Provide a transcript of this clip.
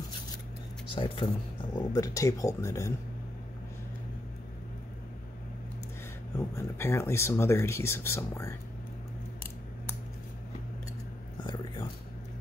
Aside from a little bit of tape holding it in. Oh, and apparently some other adhesive somewhere. Oh, there we go.